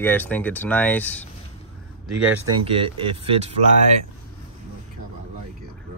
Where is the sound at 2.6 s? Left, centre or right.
Centre.